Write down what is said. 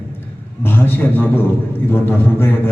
ಭಾಷೆ ಅನ್ನೋದು ಇದೊಂದು ಹೃದಯದ.